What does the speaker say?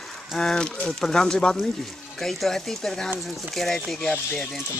प्रधान से बात नहीं की? कई तो हती प्रधान से, तो कह रहे थे कि आप दे दें। तो।